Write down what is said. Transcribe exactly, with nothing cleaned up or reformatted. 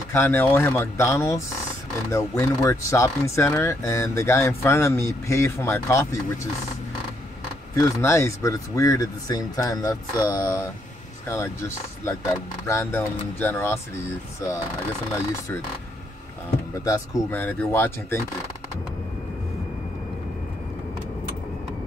Kaneohe McDonald's in the Windward Shopping Center, and the guy in front of me paid for my coffee, which is feels nice, but it's weird at the same time. That's uh, it's kind of like just like that random generosity. It's uh, I guess I'm not used to it, um, but that's cool, man. If you're watching, thank you.